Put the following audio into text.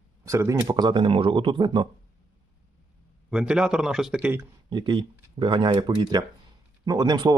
Всередині показати не можу. Отут видно вентилятор наш ось такий, який виганяє повітря. Ну, одним словом.